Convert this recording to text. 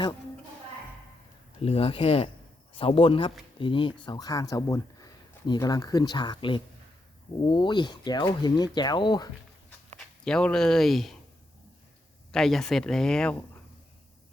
เหลือแค่เสาบนครับ ทีนี้เสาข้างเสาบน นี่กำลังขึ้นฉากเหล็ก โอ้ยแจ๋วอย่างนี้แจ๋ว แจ๋วเลย ใกล้จะเสร็จแล้ว